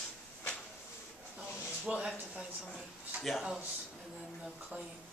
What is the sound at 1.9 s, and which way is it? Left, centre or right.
Speech, right.